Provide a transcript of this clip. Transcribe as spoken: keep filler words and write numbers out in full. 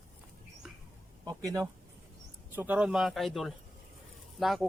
Okay no. So karon mga ka-idol, na ako.